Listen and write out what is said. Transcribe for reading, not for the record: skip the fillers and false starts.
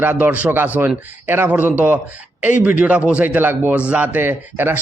দর্শক আছইন, এরা পর্যন্ত এই ভিডিওটা পৌঁছাইতে লাগবো, যাতে এরা।